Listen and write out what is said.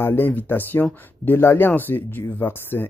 À l'invitation de l'Alliance du vaccin.